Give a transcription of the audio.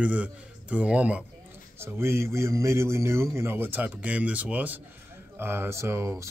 Through the warm up. So we immediately knew what type of game this was. So.